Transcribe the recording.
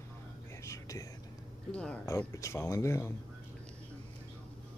Yes, you did. All right. Oh, it's falling down.